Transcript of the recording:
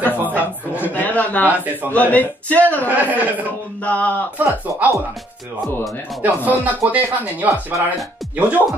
そんなやだな。ナンセンスホンダ。うわ、めっちゃやだな、ナンセンスホンダ。空ってそう、青なのよ、普通は。そうだね。でもそんな固定観念には縛られない。四畳半。